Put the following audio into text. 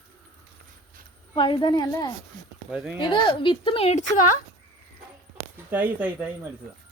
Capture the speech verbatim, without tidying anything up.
വഴുതനയല്ലേ? ഇത് വിത്ത് മേടിച്ചതാ? തൈ തൈ തൈ മേടിച്ചതാ.